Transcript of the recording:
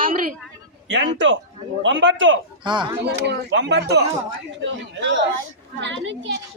8, 9. 9.